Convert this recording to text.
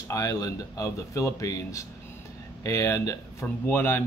Island of the Philippines. And from what I'm